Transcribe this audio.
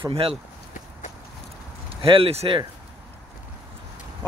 From hell. Hell is here.